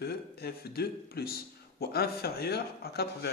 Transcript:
PF2 plus و inférieur à.